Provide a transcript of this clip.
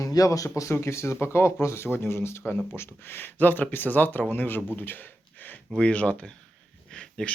Я ваші посилки всі запакував, просто сьогодні вже не встигаю на пошту. Завтра, післязавтра вони вже будуть виїжджати. Якщо